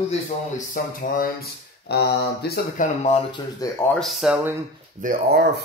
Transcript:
Do this only sometimes. These are the kind of monitors they are selling. They are.